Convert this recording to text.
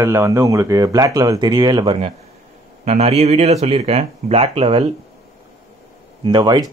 வந்து உங்களுக்கு block level தெரியவே இல்லை பாருங்கள். நான் நிறைய வீடியோவில் சொல்லியிருக்கேன், பிளாக் லெவல் இந்த ஒயிட்.